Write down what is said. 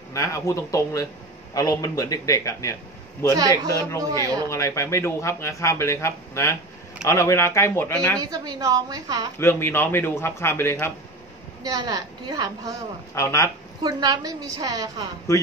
นะเอาพูดตรงๆเลย อารมณ์มันเหมือนเด็กๆอ่ะเนี่ยเหมือนเด็กเดินลงเหวลงอะไรไปไม่ดูครับนะข้ามไปเลยครับนะเอาละเวลาใกล้หมดแล้วนะ ปีนี้จะมีน้องไหมคะ เรื่องมีน้องไม่ดูครับข้ามไปเลยครับ เนี่ยแหละที่ถามเพิ่มอ่ะ เอานัด คุณนัทไม่มีแชร์ค่ะ คือ